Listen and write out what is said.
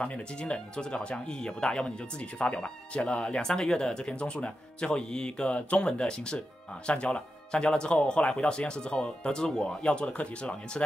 方面的基金的，你做这个好像意义也不大，要么你就自己去发表吧。写了两三个月的这篇综述呢，最后以一个中文的形式上交了。上交了之后，后来回到实验室之后，得知我要做的课题是老年痴呆。